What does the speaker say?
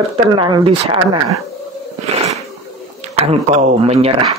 Tenang di sana. Engkau menyerah.